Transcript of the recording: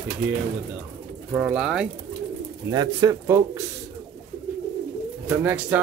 Here with the pearl eye. And that's it, folks. Until next time.